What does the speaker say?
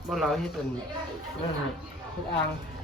บ่เราเฮ็ดอันนั่นให้เฮ็ดอ่าง